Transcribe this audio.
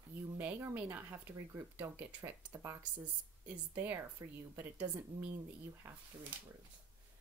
You may or may not have to regroup. Don't get tricked. The box is there for you, but it doesn't mean that you have to regroup.